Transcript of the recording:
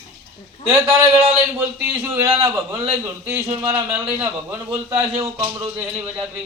તે તારે વેળા લઈને બોલતી છું, વેળાના ભગવાન લઈને ધૂણતી છું, મારા મેલડીના ભગવાન બોલતા છે. હું કમરો દેહની વજાગરી.